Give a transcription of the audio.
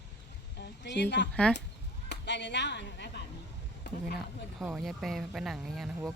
สี ฮะ ได้แล้ว อันนั้นได้บาทนี้ นี่พี่น้อง พ่อยายแปรไปนั่งอีหยังนะ หัว